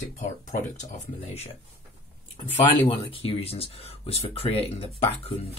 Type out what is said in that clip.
Product of Malaysia. And finally, one of the key reasons was for creating the Bakun